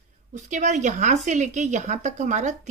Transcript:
उसके बाद यहाँ से लेके यहाँ तक हमारा